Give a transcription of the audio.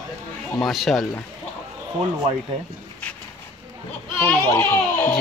माशाअल्लाह। Full white है, full white है।